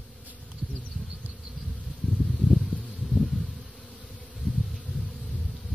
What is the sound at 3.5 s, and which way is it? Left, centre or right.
Bee, left.